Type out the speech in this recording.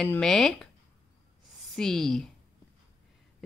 Make C.